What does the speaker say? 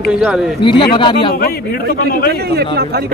Media भगा रही है आपको। भीड़ तो कम हो गई।